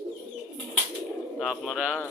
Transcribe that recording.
তা আপনারা।